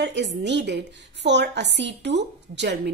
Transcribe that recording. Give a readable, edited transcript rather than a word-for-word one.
Is needed for a seed to germinate.